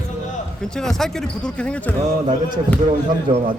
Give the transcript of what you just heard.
근처가 살결이 부드럽게 생겼잖아요. 나근채 부드러운 3점.